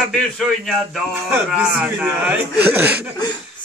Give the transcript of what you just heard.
Бісуйня до рана.